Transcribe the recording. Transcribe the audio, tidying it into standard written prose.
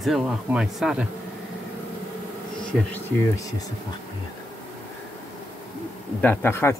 Zău, acum e seară. Ce știu eu ce să fac cu el. Da, tahat.